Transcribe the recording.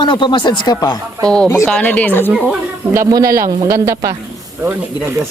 Ano, pamassage ka pa? Oo, magkano din. Damo na lang, maganda pa. Oh, ginagas.